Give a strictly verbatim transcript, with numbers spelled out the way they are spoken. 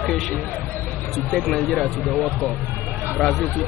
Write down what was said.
Keshi to take Nigeria to the World Cup Brazil.